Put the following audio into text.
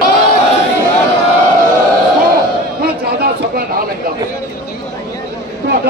میں زیادہ سماں نہ لیندا تہاڈا۔